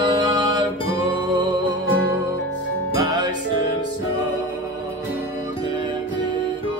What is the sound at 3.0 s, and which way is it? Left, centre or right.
Music, centre.